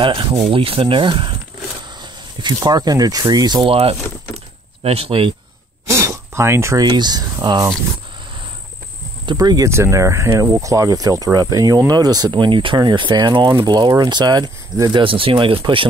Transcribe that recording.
Got a little leaf in there. If you park under trees a lot, especially pine trees, debris gets in there and it will clog the filter up. And you'll notice that when you turn your fan on, the blower inside, it doesn't seem like it's pushing.